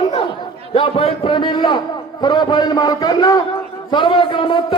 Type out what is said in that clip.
या बैल प्रेमींना, सर्व बैल मालकांना, सर्व ग्रामस्थ.